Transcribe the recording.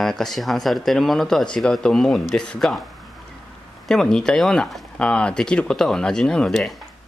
なか市販されているものとは違うと思うんですが、でも似たようなできることは同じなので。